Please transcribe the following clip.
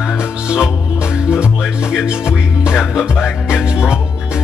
And soul. The flesh gets weak and the back gets broke.